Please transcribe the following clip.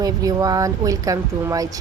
Everyone, welcome to my.